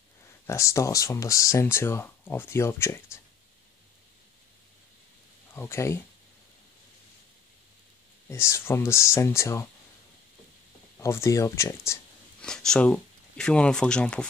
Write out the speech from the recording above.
that starts from the center of the object. Okay? It's from the center of the object. So if you want to, for example,